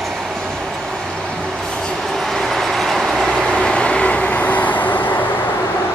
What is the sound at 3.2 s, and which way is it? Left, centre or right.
Vehicle, centre.